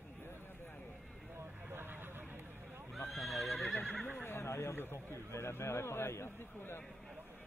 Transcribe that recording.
Il marche en arrière de son cul, mais la mère est pareille. Hein.